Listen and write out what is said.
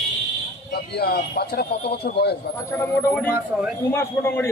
তা বাচ্চাটা কত বছর বয়স? বাচ্চাটা মোটামুটি 2 মাস মোটামুটি।